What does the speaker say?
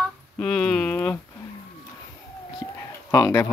ຮ້ອງແຕ່